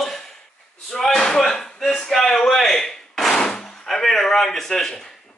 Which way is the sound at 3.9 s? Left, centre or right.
Centre.